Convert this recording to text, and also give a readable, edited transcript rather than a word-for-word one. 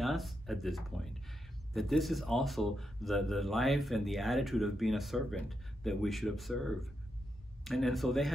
Us at this point, that this is also the life and the attitude of being a servant that we should observe. And so they